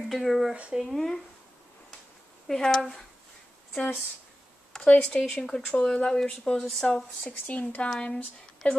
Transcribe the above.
Digger thing. We have this PlayStation controller that we were supposed to sell 16 times. His